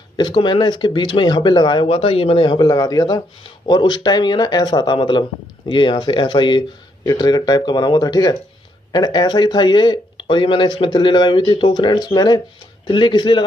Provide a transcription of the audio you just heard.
इसको मैंने इसके बीच में यहाँ पे लगाया हुआ था, ये मैंने यहाँ पे लगा दिया था। और उस टाइम ये ना ऐसा था, मतलब ये यहाँ से ऐसा ये ट्रिगर टाइप का बना हुआ था, ठीक है। एंड ऐसा ही था ये, और ये मैंने इसमें तिल्ली लगाई हुई थी। तो फ्रेंड्स मैंने तिल्ली किस लिए लगा